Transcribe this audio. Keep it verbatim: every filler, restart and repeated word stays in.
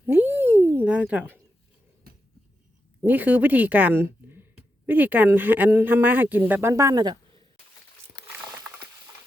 นี่นะเจ้า นี่คือวิธีการ วิธีการอันทำมาหากินแบบบ้านๆนะเจ้า